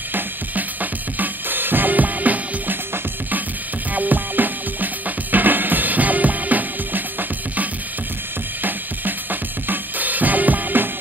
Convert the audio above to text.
(no speech)